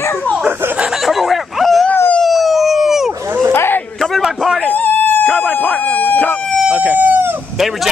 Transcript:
I'm aware. Oh! Hey, come to my party. Come to my party. Come. Okay. They reject.